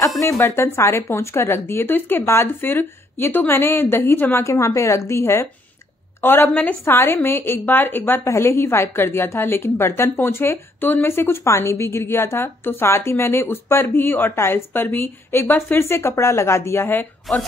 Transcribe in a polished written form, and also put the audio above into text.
अपने बर्तन सारे पोंछ कर रख दिए। तो इसके बाद फिर ये तो मैंने दही जमा के वहां पे रख दी है और अब मैंने सारे में एक बार पहले ही वाइप कर दिया था, लेकिन बर्तन पोंछे तो उनमें से कुछ पानी भी गिर गया था, तो साथ ही मैंने उस पर भी और टाइल्स पर भी एक बार फिर से कपड़ा लगा दिया है और।